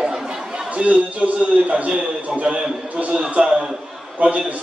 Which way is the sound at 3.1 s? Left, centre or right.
Right.